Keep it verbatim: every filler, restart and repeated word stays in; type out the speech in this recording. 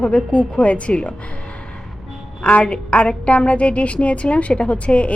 Cook হয়েছিল। আর আরেকটা আমরা যে ডিশ নিয়েছিলাম সেটা হচ্ছে।